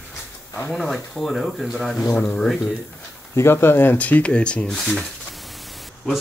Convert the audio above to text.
I want to like pull it open, but I don't want to break it. He got that antique AT&T. What's